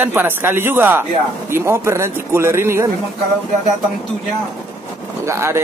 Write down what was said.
Kan panas sekali juga. Iya. Game over nanti cooler ini kan. Memang kalau udah datang tuhnya nggak ada.